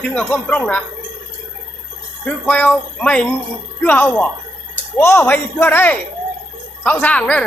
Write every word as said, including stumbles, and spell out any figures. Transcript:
ถึงกับความตรงนะ คือคอยเอาไม่เกลือเอาบ่โอ้ไผเกลือได้ เสาสร้างเด้อ.